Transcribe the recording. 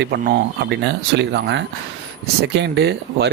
பண்ணணும் அப்படின்னு சொல்லியிருக்காங்க. செகண்டு.